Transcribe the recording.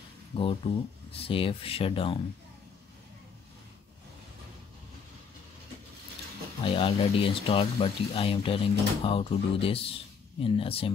Go to safe shutdown. I already installed, but I am telling you how to do this in a simple.